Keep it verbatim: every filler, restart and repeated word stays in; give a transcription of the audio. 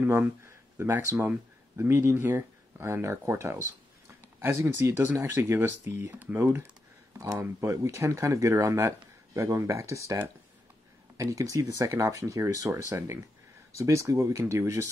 Minimum, the maximum, the median here, and our quartiles. As you can see, it doesn't actually give us the mode, um, but we can kind of get around that by going back to stat, and you can see the second option here is sort ascending. So basically what we can do is just